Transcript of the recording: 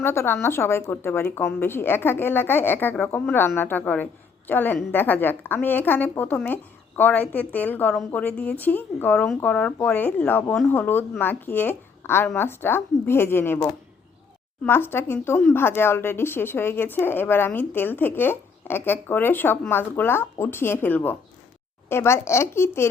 আমরা তো রান্না সবাই করতে পারি কম বেশি, এক এক এলাকায় এক এক রকম রান্নাটা করে। চলেন দেখা যাক। আমি এখানে প্রথমে কড়াইতে তেল গরম করে দিয়েছি। গরম করার পরে লবণ হলুদ মাখিয়ে আর মাছটা ভেজে নেব। মাছটা কিন্তু ভাজা অলরেডি শেষ হয়ে গেছে। এবার আমি তেল থেকে এক এক করে সব মাছগুলা উঠিয়ে ফেলবো। এবার একই তেল।